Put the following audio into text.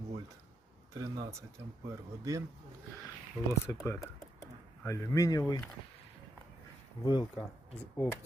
Вольт, 13 ампер годин. Велосипед алюмінієвий, вилка з опцією.